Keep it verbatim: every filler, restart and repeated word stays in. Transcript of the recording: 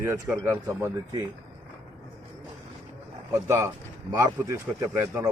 నియోజకవర్గానికి సంబంధించి కొంత మార్పు తీసుకొచ్చే ప్రయత్నంలో.